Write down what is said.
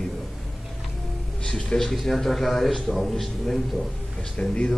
Si ustedes quisieran trasladar esto a un instrumento extendido,